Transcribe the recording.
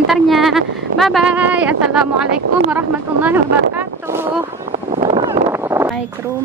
Komentarnya. Bye bye. Assalamualaikum warahmatullahi wabarakatuh. Naik.